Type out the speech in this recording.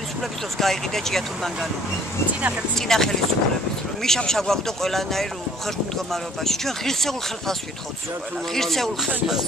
ხელისუფლების დროს გაიყიდა ჭიათურმანგანუმი. წინა ხელისუფლების დროს. მიშამ ჩაგვაგდო ყველანაირ უხერხულ მდგომარეობაში. ჩვენ ღირსეულ ხელფასს ვითხოვთ სულ ყველა, ღირსეულ ხელფასს.